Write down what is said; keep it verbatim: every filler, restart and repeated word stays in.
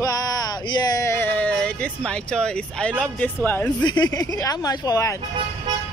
Wow, yeah, this is my choice. I love this ones. How much for one?